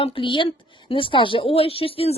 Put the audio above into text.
Вам клієнт не скаже: "Ой, щось він